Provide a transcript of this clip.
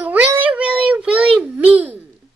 Really, really, really mean.